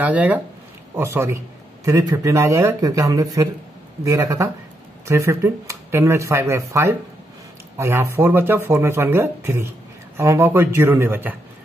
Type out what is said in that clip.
आ जाएगा, और सॉरी 315 आ जाएगा, क्योंकि हमने फिर दे रखा था 315, 10 में से 5 गया 5 और यहाँ 4 बचा, 4 में से 1 गया 3। अब हमारा कोई जीरो नहीं बचा।